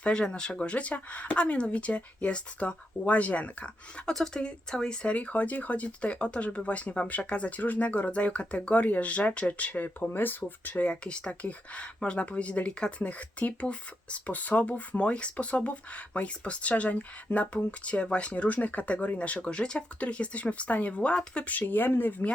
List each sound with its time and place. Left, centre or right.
0.0 s speech: centre
4.0 s speech: centre
5.1 s speech: left
9.8 s speech: left
10.8 s speech: left
21.6 s speech: left